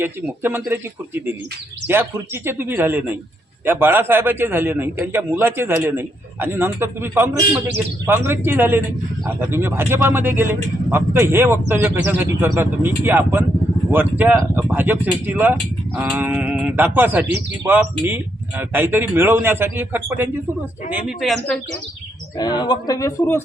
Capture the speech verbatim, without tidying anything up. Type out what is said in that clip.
याची मुख्यमंत्र्याची खुर्ची दिली, त्या खुर्चीचे तुम्ही झाले नाही, त्या बाळासाहेबाचे झाले नाही, त्यांच्या मुलाचे झाले नाही आणि नंतर तुम्ही काँग्रेसमध्ये गेले, काँग्रेसचे झाले नाही, आता तुम्ही भाजपामध्ये गेले. फक्त हे वक्तव्य कशासाठी करता तुम्ही की आपण वरच्या भाजप श्रेष्ठीला अं, दाखवासाठी की बा मी अं, काहीतरी मिळवण्यासाठी हे खटपट यांची सुरू असते. नेहमीच यांचं ते अं, वक्तव्य सुरू असते.